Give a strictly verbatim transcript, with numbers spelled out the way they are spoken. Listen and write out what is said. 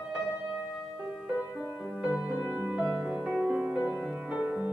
(no speech)